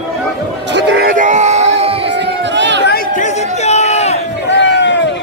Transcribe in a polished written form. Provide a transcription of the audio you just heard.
쳐들어야! 야, 이 개새끼야!